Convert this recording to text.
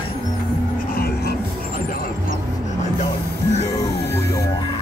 I'll huff and I'll puff and I'll blow your